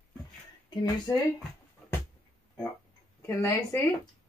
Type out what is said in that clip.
Can you see? Yeah. Can they see?